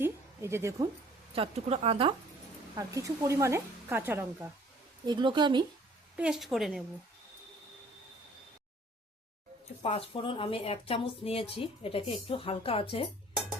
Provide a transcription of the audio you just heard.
এই যে দেখুন, 4 টুকরো আদা আর কিছু পরিমাণে কাঁচা লঙ্কা, এগুলোকে আমি পেস্ট করে নেব। পাঁচফোড়ন আমি 1 চামচ নিয়েছি, এটাকে একটু হালকা আছে।